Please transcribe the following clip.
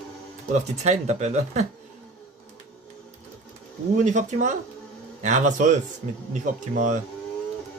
Oder auf die Zeitentabelle. Nicht optimal? Ja, was soll's mit nicht optimal.